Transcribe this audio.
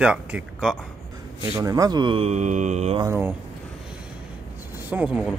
じゃあ結果。まず、そもそもこの